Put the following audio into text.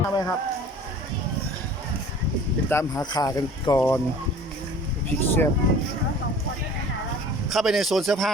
ไหมครับ ไปตามหาขากันก่อน พริกแซ่บ เข้าไปในโซนเสื้อผ้า